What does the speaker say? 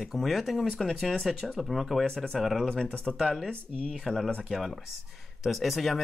Como yo ya tengo mis conexiones hechas, lo primero que voy a hacer es agarrar las ventas totales y jalarlas aquí a valores. Entonces eso ya me